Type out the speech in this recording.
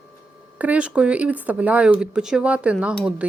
Кришкою і відставляю відпочивати на годину.